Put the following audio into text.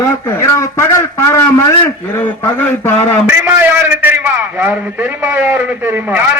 இரவு பகல் பாராமல், இரவு பகல் பாராமல். தெரியுமா யாருன்னு தெரியுமா? யாருன்னு தெரியுமா? யாருன்னு தெரியுமா? யாரு?